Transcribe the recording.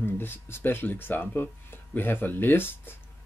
In this special example, we have a list.